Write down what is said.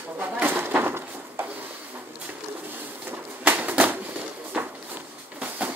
Попадает.